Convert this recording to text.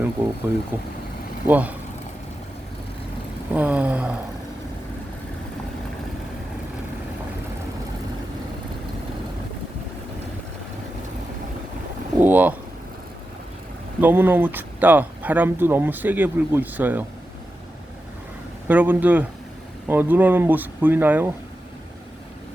걸고 걸고. 와, 와. 우와, 너무너무 춥다. 바람도 너무 세게 불고 있어요. 여러분들, 눈 오는 모습 보이나요?